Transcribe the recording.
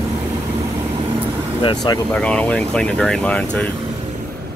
Got it cycled back on. I went and cleaned the drain line too.